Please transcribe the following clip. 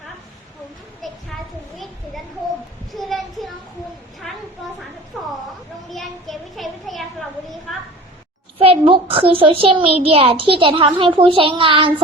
ครับ ผมเด็กชายสุวิทย์ศรีจันทมชื่อเล่นชื่อน้องคุณ ชั้นป .3/2 โรงเรียนเกตวิชัยวิทยาสระบุรีครับ Facebook คือโซเชียลมีเดียที่จะทำให้ผู้ใช้งาน